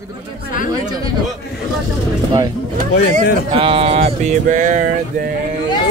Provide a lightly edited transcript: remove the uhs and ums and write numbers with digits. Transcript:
Bye. Voy entero. Happy birthday.